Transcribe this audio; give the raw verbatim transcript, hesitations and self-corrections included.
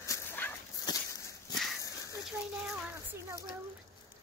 Which way now? I don't see no road.